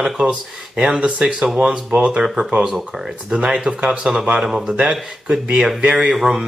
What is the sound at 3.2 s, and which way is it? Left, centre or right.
Speech, right.